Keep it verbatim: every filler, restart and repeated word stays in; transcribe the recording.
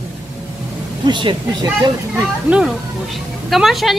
Push it, push it. Tell it to me. No, no, push. Come on, Shani.